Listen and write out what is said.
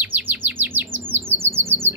(no speech)